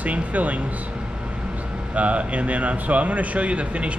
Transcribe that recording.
Same fillings. And then I'm going to show you the finished